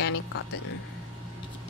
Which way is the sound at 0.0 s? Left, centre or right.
Left.